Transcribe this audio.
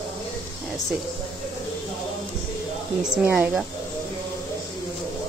ऐसे इसमें आएगा।